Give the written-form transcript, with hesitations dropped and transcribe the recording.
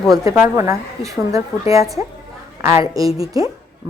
বলতে পারবো না, কি সুন্দর ফুটে আছে। আর এইদিকে।